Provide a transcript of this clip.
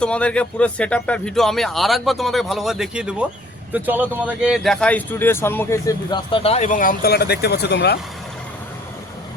তোমাদেরকে পুরো set আপটার video আমি আর একবার তোমাদেরকে ভালোভাবে দেখিয়ে দেবো। তো চলো তোমাদেরকে দেখাই স্টুডিওর সম্মুখে যে রাস্তাটা এবং আমতলাটা দেখতে পাচ্ছ তোমরা।